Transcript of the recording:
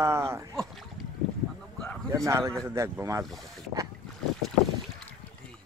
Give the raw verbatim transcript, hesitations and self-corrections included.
এমনি আরো গেছে দেখবো মাছ ধরতেছে।